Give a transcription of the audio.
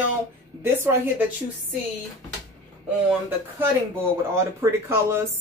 Now, this right here that you see on the cutting board with all the pretty colors.